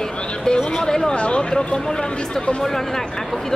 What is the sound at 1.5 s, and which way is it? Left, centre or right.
Speech, left.